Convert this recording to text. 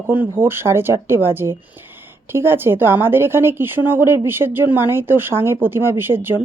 তখন ভোর 4:30 বাজে, ঠিক আছে। তো আমাদের এখানে কৃষ্ণনগরের বিসর্জন মানেই তো সাঙে প্রতিমা বিসর্জন।